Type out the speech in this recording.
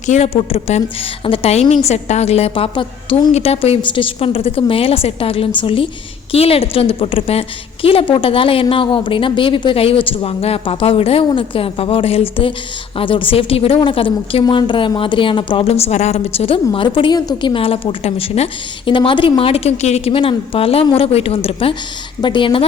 கீழே போட்டிருப்பேன். அந்த டைமிங் செட் ஆகலை, பாப்பா தூங்கிட்டா போய் ஸ்டிச் பண்ணுறதுக்கு மேலே செட் ஆகலைன்னு சொல்லி கீழே எடுத்துகிட்டு வந்து போட்டிருப்பேன். கீழே போட்டதால் என்ன ஆகும் அப்படின்னா பேபி போய் கை வச்சுருவாங்க. பாப்பா விட உனக்கு பாப்பாவோட ஹெல்த்து அதோட சேஃப்டியை விட உனக்கு அது முக்கியமான்ற மாதிரியான ப்ராப்ளம்ஸ் வர ஆரம்பிச்சது. மறுபடியும் தூக்கி மேலே போட்டுட்டேன் மிஷினை. இந்த மாதிரி மாடிக்கும் கீழேக்குமே நான் பல முறை போயிட்டு வந்திருப்பேன். பட் என்ன தான்.